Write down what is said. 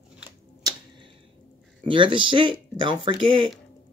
You're the shit. Don't forget.